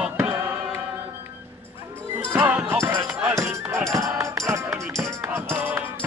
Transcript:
Tout ça n'empêche pas Nicolas, la commune n'est pas morte.